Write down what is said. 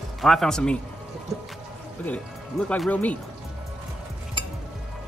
Oh, I found some meat. Look at it. It look like real meat.